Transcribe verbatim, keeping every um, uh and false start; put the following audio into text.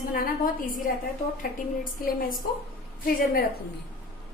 बनाना बहुत इजी रहता है। तो अब थर्टी मिनट्स के लिए मैं इसको फ्रीजर में रखूंगी।